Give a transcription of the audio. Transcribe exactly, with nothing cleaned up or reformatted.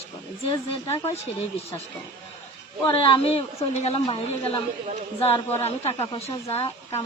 করে, যে যেটা কয় সেটাই বিশ্বাস করে। পরে আমি চলে গেলাম, বাইরে গেলাম। যাওয়ার পর আমি টাকা পয়সা যা কাম।